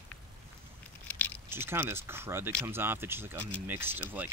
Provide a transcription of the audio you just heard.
Just kind of this crud that comes off that's just like a mix of like